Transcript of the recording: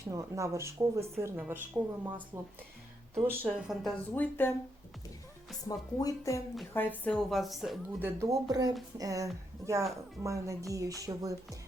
На вершковий сир, на вершкове масло. Тож фантазуйте, смакуйте, і хай все у вас буде добре. Я маю надію, що ви